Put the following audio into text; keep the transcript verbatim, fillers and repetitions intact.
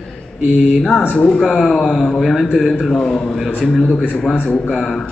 Y nada, se busca, obviamente dentro de los, de los cien minutos que se juegan, se busca.